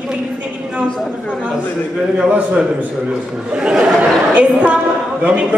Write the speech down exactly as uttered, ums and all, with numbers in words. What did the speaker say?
Gibi yüz elli bin altında falan. Siz benim yalan söylediğimi söylüyorsunuz. Estağfurullah. Ben bu